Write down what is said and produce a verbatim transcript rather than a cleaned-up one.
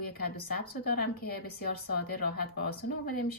کدو سبز رو دارم که بسیار ساده، راحت و آسون آماده می‌شه.